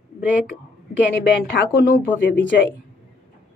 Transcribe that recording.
Break Geniben ઠાકોરનો ભવ્ય વિજય.